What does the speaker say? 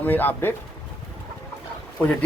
Update. ওই যে।